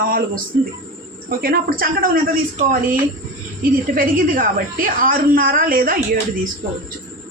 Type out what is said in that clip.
4 వస్తుంది. ఓకేనా? అప్పుడు చంక డౌన్ ఎంత తీసుకోవాలి? ఇది ఇటు పెరిగింది కాబట్టి 6.5 లేదా 7 తీసుకోవచ్చు.